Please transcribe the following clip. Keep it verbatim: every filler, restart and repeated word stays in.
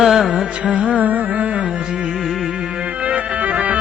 ছাড়ি।